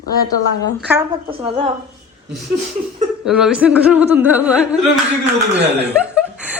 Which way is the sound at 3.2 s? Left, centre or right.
Centre.